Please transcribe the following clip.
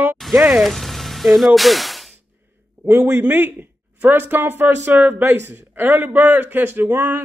Gas and no brakes. When we meet, first come, first served basis. Early birds catch the worm.